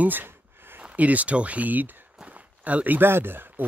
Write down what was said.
It is Tawheed al-Ibadah, or